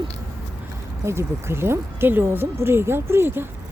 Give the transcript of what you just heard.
Hadi bakalım. Gel oğlum buraya gel, buraya gel.